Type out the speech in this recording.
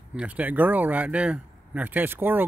That's that girl right there. That's that squirrel.